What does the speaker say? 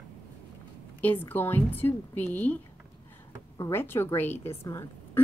Is going to be retrograde this month.